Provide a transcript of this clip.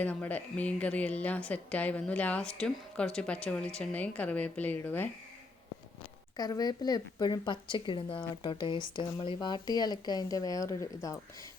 നമ്മുടെ മീൻകറിയെല്ലാം സെറ്റായി വന്നു. ലാസ്റ്റും കുറച്ച് പച്ച വെളിച്ചെണ്ണയും കറിവേപ്പിലയും ഇടുവേ. കറിവേപ്പില എപ്പോഴും പച്ചക്കിടുന്നതാണ് കേട്ടോ ടേസ്റ്റ്. നമ്മൾ ഈ വാട്ടിയാലൊക്കെ അതിന്റെ വേറൊരു ഇതാവും.